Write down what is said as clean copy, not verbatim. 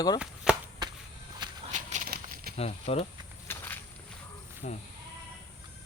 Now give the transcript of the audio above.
করো, হ্যাঁ করো, হ্যাঁ।